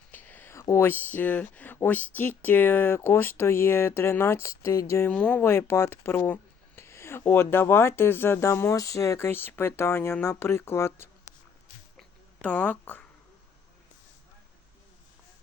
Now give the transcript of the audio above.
Ось стільки коштує 13-дюймовий iPad Pro. От, давайте задамо ще якесь питання, наприклад. Так.